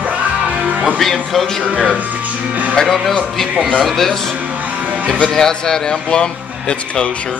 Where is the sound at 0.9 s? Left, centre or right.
Centre.